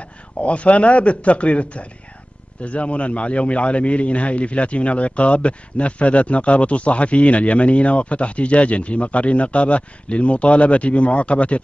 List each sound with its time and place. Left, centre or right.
0.4 s a man's voice: left